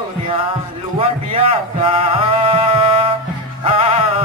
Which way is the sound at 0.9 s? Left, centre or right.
Centre.